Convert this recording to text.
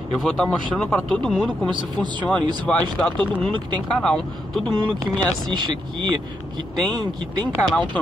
Eu vou estar mostrando para todo mundo como isso funciona. Isso vai ajudar todo mundo que tem canal, todo mundo que me assiste aqui, que tem canal.